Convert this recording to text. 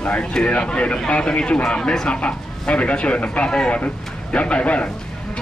来，一个人提两包转去煮哈，毋免300，我袂较少，200块我都200块来。